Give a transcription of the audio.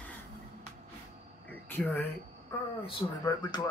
Okay, sorry about the glare.